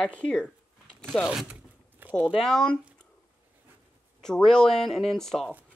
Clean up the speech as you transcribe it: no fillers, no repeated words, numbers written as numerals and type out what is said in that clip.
Back here. So pull down, drill in, and install.